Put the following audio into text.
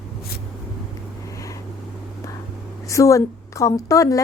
ส่วนของต้นและ